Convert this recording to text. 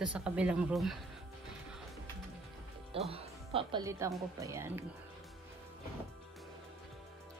Ito sa kabilang room. Ito, papalitan ko pa yan.